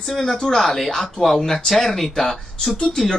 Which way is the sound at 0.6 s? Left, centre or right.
Centre.